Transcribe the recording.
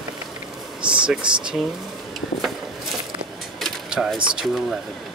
16 ties to 11.